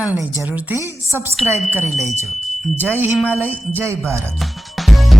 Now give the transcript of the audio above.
ચેનલને જરૂરથી સબસ્ક્રાઇબ કરી લેજો. જય હિમાલય, જય ભારત.